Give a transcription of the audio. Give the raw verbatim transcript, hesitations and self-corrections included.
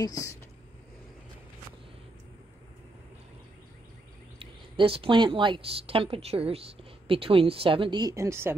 This plant likes temperatures between seventy and seventy.